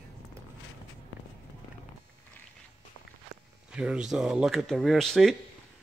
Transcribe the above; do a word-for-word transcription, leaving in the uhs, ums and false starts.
Here's a look at the rear seat.